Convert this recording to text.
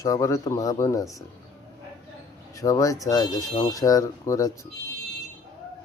সবারই তো মা বোন আছে, সবাই চায় যে সংসার করে।